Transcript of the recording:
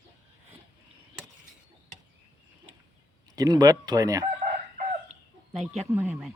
กินเบิดถ้วยเนี่ย ไปจักมือมัน